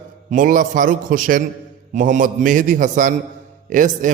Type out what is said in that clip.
Molla Faruk Hossain, Mohammad Mehedi Hasan, S.